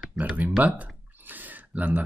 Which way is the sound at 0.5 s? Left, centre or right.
Right.